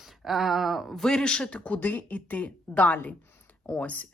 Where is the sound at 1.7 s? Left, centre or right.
Left.